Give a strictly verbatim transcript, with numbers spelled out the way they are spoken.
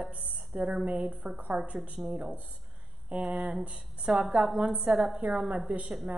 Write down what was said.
That are made for cartridge needles. And so I've got one set up here on my Bishop.